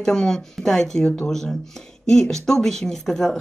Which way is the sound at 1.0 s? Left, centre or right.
Left.